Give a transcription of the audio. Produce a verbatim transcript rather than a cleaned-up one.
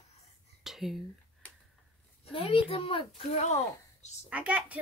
Two hundred. Maybe them were girls. I got two.